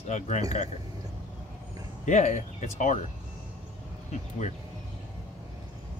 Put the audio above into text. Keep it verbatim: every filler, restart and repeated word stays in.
Uh, graham cracker. Yeah, it's harder. Hmm, weird.